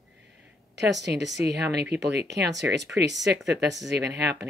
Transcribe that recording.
Testing to see how many people get cancer. It's pretty sick that this is even happening.